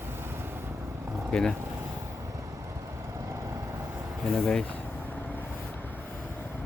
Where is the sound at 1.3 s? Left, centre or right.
Centre.